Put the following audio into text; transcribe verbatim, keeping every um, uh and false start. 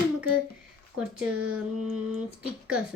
നമുക്ക് കുറച്ച് സ്റ്റിക്കേഴ്സ്.